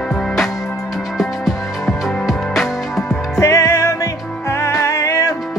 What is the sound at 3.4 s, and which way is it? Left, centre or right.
Music, left.